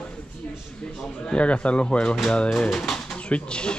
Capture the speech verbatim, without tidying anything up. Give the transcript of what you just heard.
Y acá están los juegos ya de Switch.